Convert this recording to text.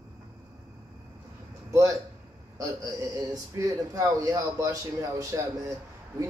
But in spirit and power, Yahweh Bashim Yahweh Shai, man, we